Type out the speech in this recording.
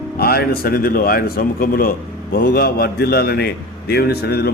ఆయన సన్నిధిలో, ఆయన సముఖంలో బహుగా వర్ధిల్లాలని దేవుని సన్నిధిలో.